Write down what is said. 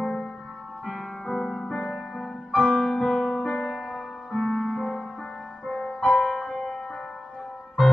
(no speech)